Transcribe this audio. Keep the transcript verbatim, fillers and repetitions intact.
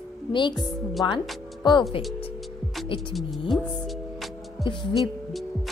makes one perfect. It means if we